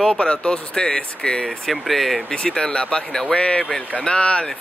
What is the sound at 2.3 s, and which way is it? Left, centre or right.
Speech, left.